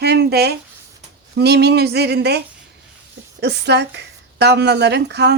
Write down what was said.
Hem de nemin üzerinde ıslak damlaların